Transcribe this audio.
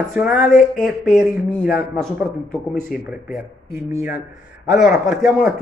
Nazionale e per il Milan, ma soprattutto come sempre per il Milan. Allora, partiamo un